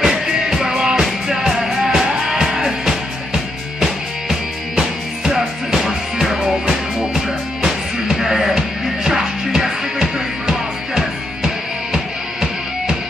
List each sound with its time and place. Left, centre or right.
0.0 s music: centre